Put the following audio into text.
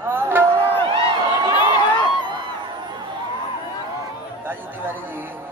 Kazi Tiwari ji.